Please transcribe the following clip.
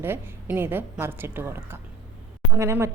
ഇനി ഇത് മറിച്ചിട്ട് കൊടുക്കാം. അങ്ങനെ.